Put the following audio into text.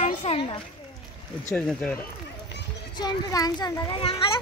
Dance ഉണ്ടോ? ഉച്ച കഴിഞ്ഞിട്ട് വരാം. ഉച്ച കഴിഞ്ഞിട്ട് ഡാൻസ് ഉണ്ടോ? ഞങ്ങൾ.